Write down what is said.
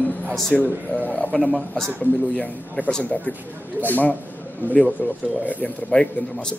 Hasil pemilu yang representatif, terutama memilih wakil-wakil rakyat yang terbaik dan termasuk.